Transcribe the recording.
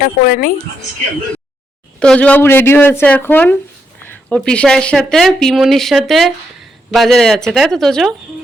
করে নিই। তোজবাবু রেডি হয়েছে এখন, ও পিসাইয়ের সাথে পিমনির সাথে বাজারে যাচ্ছে, তাই তো তোজো?